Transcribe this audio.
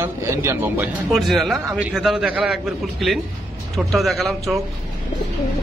Indian Bombay. Original না? আমি ফেদারও দেখালাম একবার ফুল ক্লিন, ঠোঁটটাও দেখালাম, চোখ।